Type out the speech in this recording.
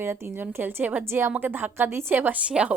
এরা তিনজন খেলছে। এবার যে আমাকে ধাক্কা দিচ্ছে এবার সে।